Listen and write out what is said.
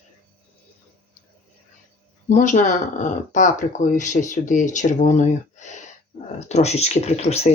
Можна паприкою ще сюди червоною трошечки притрусити.